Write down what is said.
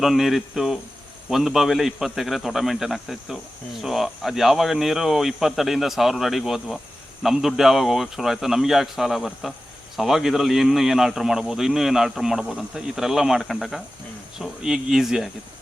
ನೀರಿತ್ತು, ಒಂದು ಬಾವಿಲೇ 20 ಎಕರೆ ತೋಟ ಮೇಂಟೈನ್ ಆಗ್ತಾ ಇತ್ತು. ಸೊ ಅದು ಯಾವಾಗ ನೀರು 20 ಅಡಿಯಿಂದ 1000 ಅಡಿಗೆ ಹೋದ್ವು, ನಮ್ಮ ದುಡ್ಡು ಯಾವಾಗ ಹೋಗೋಕೆ ಶುರು ಆಯಿತು, ನಮ್ಗೆ ಯಾಕೆ ಸಾಲ ಬರ್ತಾ, ಸೊ ಅವಾಗ ಇದರಲ್ಲಿ ಇನ್ನೂ ಏನು ಆಲ್ಟ್ರ್ ಮಾಡ್ಬೋದು, ಇನ್ನೂ ಏನು ಆಲ್ಟ್ರ್ ಮಾಡ್ಬೋದು ಅಂತ ಈ ಥರ ಎಲ್ಲ ಮಾಡ್ಕೊಂಡಾಗ ಸೊ ಈಗ ಈಸಿ ಆಗಿದೆ.